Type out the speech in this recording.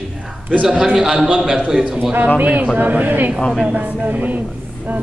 بذار همین الان بر تو اعتماد. آمین. آمین. آمین. آمین.